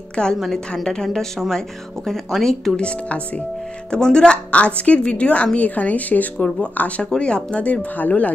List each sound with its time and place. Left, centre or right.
0.1 s speech: centre
0.4 s speech: centre
3.9 s a woman's voice: centre